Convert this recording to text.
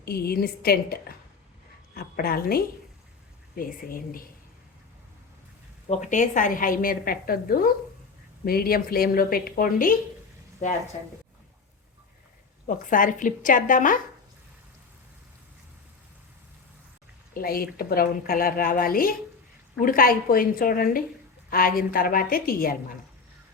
ఈ ఇన్స్టెంట్ అప్పడాలని వేసేయండి. ఒకటేసారి హై మీద పెట్టొద్దు, మీడియం ఫ్లేమ్లో పెట్టుకోండి, వేల్చండి. ఒకసారి ఫ్లిప్ చేద్దామా? Light brown colour రావాలి. ఉడికాగిపోయింది చూడండి. ఆగిన తర్వాతే తీయాలి మనం.